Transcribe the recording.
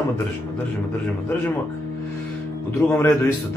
Držimo, držimo, držimo, držimo. U drugom redu isto.